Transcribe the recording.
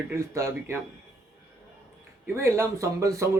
വീട്ടിൽ സ്ഥാപിക്കാം. ഇവയെല്ലാം സമ്പൽ.